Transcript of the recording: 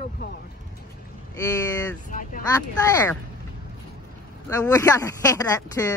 Is right there. So we gotta head up to